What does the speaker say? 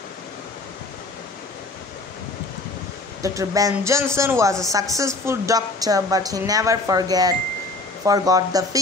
Dr. Ben Jonson was a successful doctor, but he never forgot the